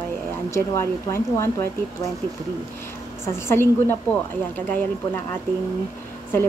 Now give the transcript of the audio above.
Ayan, January 21, 2023. Sa linggo na po, ayan, kagaya rin po ng ating